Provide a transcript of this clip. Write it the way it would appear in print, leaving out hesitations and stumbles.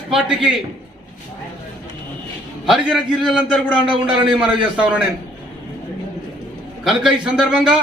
పార్టీకి హరిజన గిరిజనులందరూ కూడా అండగా ఉండాలని మనం చేస్తా ఉన్నాను నేను. కనుక ఈ సందర్భంగా.